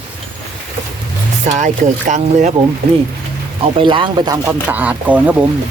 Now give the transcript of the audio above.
ทรายเกิดกังเลยครับผมนี่เอาไปล้างไปทำความสะอาดก่อนครับผม